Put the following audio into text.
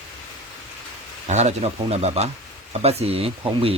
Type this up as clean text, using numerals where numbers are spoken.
ဒါကတော့ကျွန်တော်ဖုန်းနံပါတ်ပါ။အပတ်စဉ်ဖုန်းဘေ။